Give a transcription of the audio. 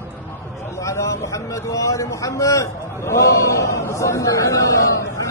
صلوا على محمد وآل محمد. اللهم صل على.